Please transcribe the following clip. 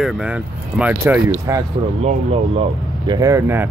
Here, man. I might tell you, it's hats for the low, low, low. Your hair nap.